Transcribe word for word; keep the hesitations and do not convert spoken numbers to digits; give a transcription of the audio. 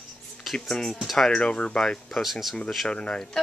Keep them tided over by posting some of the show tonight.